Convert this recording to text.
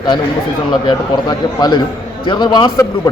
അതിന് മുമ്പ് സീസണിലൊക്കെ ആയിട്ട് പുറത്താക്കിയ പലരും ചേർന്ന് വാട്സപ്പ് ഗ്രൂപ്പ്.